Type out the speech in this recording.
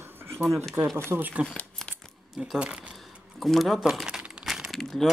Пришла мне такая посылочка. Это аккумулятор для